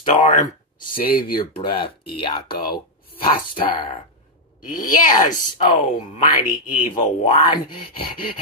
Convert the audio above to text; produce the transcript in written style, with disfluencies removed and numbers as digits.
Storm. Save your breath, Iako. Faster. Yes, oh mighty evil one.